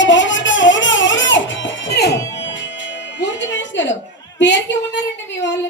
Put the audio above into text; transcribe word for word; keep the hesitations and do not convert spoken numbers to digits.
బాగుంటే అవును అవును. మూర్తి మహేష్ గారు పేరుకి ఉన్నారండి మీ వాళ్ళు.